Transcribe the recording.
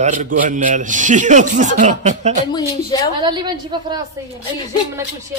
عرقوها لنا العشية. المهم جاو. أنا اللي ما نجيبها في راسي الريجيم أنا كلشي.